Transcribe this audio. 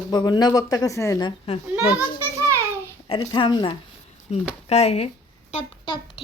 बघून न बघता कसं आहे ना? हां, बघ. अरे थांब ना. काय हे? टप टप.